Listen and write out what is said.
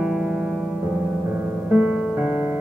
(no speech)